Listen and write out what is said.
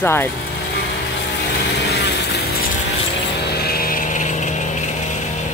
Side.